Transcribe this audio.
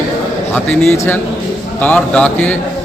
হাতে নিয়েছেন। তার ডাকে।